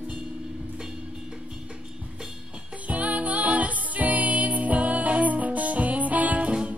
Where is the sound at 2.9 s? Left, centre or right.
Right.